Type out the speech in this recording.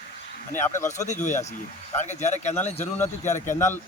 અને આપણે વર્ષોથી જોયા છીએ, કારણ કે જ્યારે કેનાલની જરૂર નથી ત્યારે કેનાલ.